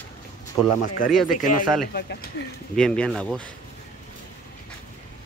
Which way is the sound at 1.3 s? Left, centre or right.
Left.